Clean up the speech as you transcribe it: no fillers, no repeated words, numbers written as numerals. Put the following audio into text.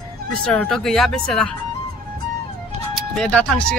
मिस्टाराथ' गैया बेसेरा, बे दा थांसिगोन।